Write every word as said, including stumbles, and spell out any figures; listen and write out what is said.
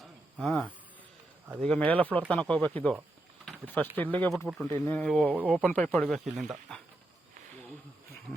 ಹಾಂ, ಅದೀಗ ಮೇಲೆ ಫ್ಲೋರ್ ತನಕ ಹೋಗ್ಬೇಕಿದು. ಇದು ಫಸ್ಟ್ ಇಲ್ಲಿಗೆ ಬಿಟ್ಬಿಟ್ಟುಂಟು. ಇನ್ನು ಓಪನ್ ಪೈಪ್ ಹೊಡಿಬೇಕು ಇಲ್ಲಿಂದ.